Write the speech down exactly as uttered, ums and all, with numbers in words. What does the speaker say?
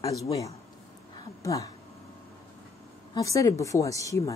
As well. Haba. I've said it before, as human.